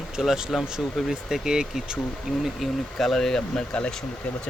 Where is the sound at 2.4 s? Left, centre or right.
Centre.